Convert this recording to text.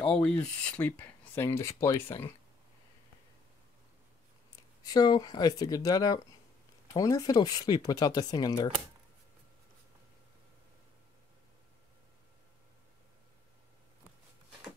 Always sleep thing, display thing. So I figured that out. I wonder if it'll sleep without the thing in there.